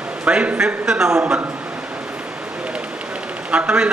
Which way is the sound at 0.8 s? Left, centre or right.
Centre.